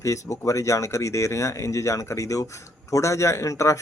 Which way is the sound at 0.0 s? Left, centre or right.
Left.